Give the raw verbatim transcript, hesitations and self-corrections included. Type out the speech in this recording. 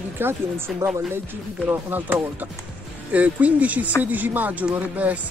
Indicati, io non sono bravo a leggerli, però un'altra volta. Eh, quindici sedici maggio dovrebbe essere.